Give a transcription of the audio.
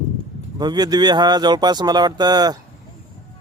भव्य दिव्य हा जवळपास मला वाटतं.